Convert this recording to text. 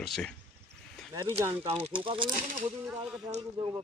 से। मैं भी जानता हूँ, सूखा गन्ना तो मैं खुद ही निकाल के फेंक दूँ। देखो।